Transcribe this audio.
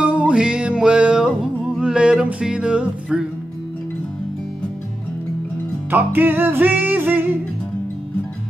Him well, let him see the fruit. Talk is easy.